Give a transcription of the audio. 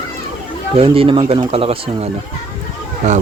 Pero hindi naman ganun kalakas yung ano.